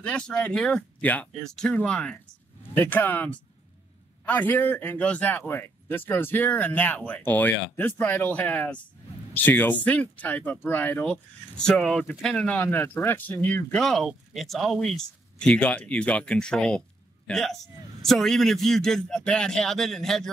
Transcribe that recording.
This right here is two lines. It comes out here and goes that way. This goes here and that way. Oh, yeah. This bridle has so you go cinch type of bridle. So depending on the direction you go, it's always you got control. Yeah. Yes. So even if you did a bad habit and had your